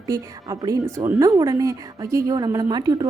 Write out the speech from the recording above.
அப்படின்னு சொன்ன உடனே ஐயோ நம்மளை மாட்டி விட்டுருவாங்க.